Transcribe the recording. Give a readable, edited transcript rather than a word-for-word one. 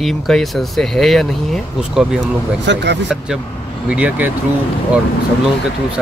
Team का ये सदस्य है या नहीं है उसको अभी हम लोग वेरीफाई। काफी जब मीडिया के थ्रू और सब लोगों के थ्रू।